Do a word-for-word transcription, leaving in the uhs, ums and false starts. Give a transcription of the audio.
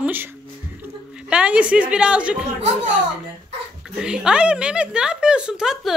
Bence siz birazcık... Hayır Mehmet, ne yapıyorsun tatlım?